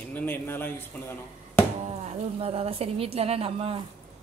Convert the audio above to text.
என்னென்ன என்னெல்லாம் யூஸ் பண்ணுதானோ. அது உண்மைதான். சரி, வீட்டிலனா நம்ம.